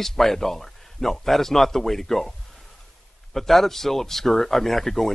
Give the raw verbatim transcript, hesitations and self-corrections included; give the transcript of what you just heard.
by a dollar. No, that is not the way to go. But that is still obscure. I mean, I could go